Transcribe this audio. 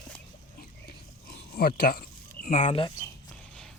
ว่าจะนานแล้ว